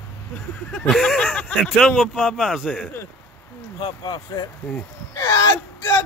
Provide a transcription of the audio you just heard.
Tell them what Popeye said. Popeye said.